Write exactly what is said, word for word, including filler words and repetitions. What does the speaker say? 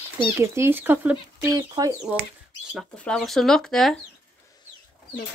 Gonna give these couple of big quite well, snap the flower. So look there.